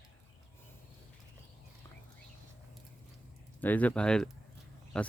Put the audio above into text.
এই যে ভাইয়ের।